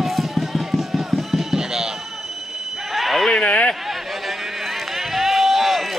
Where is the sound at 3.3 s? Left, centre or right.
Left.